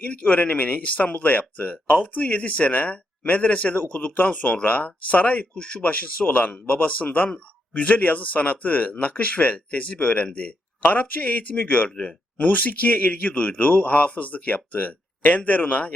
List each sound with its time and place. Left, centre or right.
0.0 s speech: left